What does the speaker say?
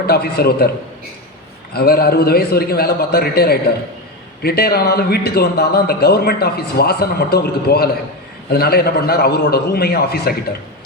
Officer ஒருத்தர், அவர் 60 வயசு வரைக்கும் வேலை பார்த்தா ரிட்டையர் ஆகிட்டார். ரிட்டையர் ஆனாலும் வீட்டுக்கு வந்தாலும் அந்த கவர்மெண்ட் ஆஃபீஸ் வாசனை மட்டும் அவருக்கு போகலை. அதனால என்ன பண்ணார், அவரோட ரூமையும் ஆஃபீஸ் ஆக்கிட்டார்.